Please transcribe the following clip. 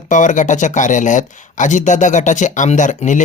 पवार गटाच्या कार्यालयात अजितदादा गटाचे आमदार निलेश.